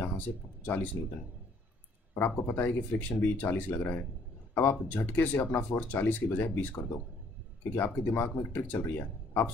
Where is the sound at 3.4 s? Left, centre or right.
Left.